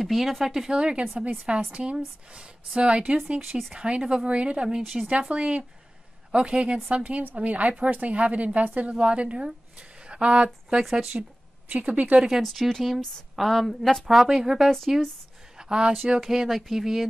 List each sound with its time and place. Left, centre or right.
0.0 s speech: centre
0.7 s speech: right
1.0 s a woman's voice: right
1.4 s speech: right
4.9 s speech: centre
5.3 s speech: right
9.5 s a sound: right
10.8 s speech: centre
11.7 s speech: right
12.4 s speech: centre
15.5 s a sound: centre
16.2 s speech: centre